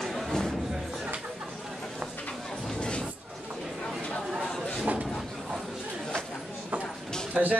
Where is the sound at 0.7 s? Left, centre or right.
Centre.